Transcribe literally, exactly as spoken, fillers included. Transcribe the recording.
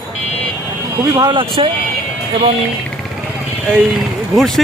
খুবই ভালো লাগছে এবং এই ঘুরছি।